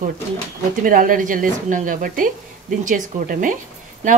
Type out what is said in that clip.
కొత్తిమీర ఆల్రెడీ చల్లేసుకున్నాం కాబట్టి దించేసుకోవటమే. నా.